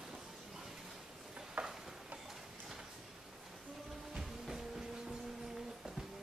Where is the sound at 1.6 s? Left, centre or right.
Right.